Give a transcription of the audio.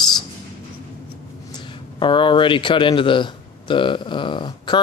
Are already cut into the